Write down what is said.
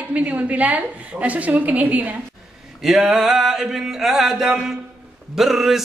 مني ومن بلال، نشوف شو ممكن يهدينا. يا ابن آدم بر.